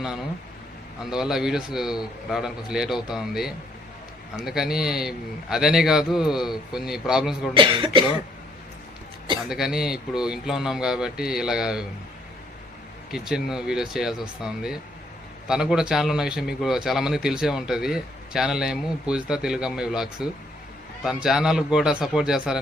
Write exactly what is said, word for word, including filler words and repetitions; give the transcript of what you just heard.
ఉన్నాను. అందువల్ల వీడియోస్ రావడానికి కొంచెం లేట్ అవుతుంది. అందుకని అదనే కాదు, కొన్ని ప్రాబ్లమ్స్ కూడా ఉన్నాయి ఇంట్లో. అందుకని ఇప్పుడు ఇంట్లో ఉన్నాం కాబట్టి ఇలాగ కిచెన్ వీడియోస్ చేయాల్సి వస్తుంది. తనకు కూడా ఛానల్ ఉన్న విషయం మీకు చాలామందికి తెలిసే ఉంటుంది. ఛానల్ నేము పూజిత తెలుగు అమ్మాయి వ్లాగ్స్. తన ఛానల్ కూడా సపోర్ట్ చేస్తారని.